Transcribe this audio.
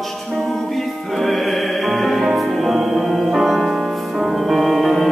To be thankful for.